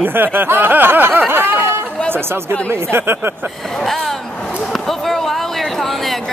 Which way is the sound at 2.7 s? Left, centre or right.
Right.